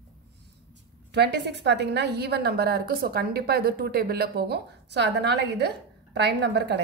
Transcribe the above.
26 பார்த்தீங்கன்னா ஈவன் நம்பராக இருக்குது. ஸோ கண்டிப்பாக இது 2 டேபிளில் போகும். ஸோ அதனால் இது ப்ரைம் நம்பர் கிடையாது.